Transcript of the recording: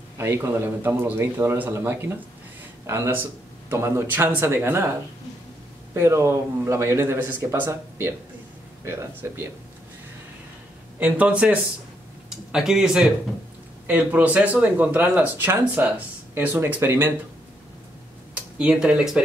Ahí cuando le aventamos los $20 a la máquina, andas tomando chance de ganar, pero la mayoría de veces que pasa, pierde, ¿verdad? Se pierde. Entonces, aquí dice, el proceso de encontrar las chanzas es un experimento. Y entre el experimento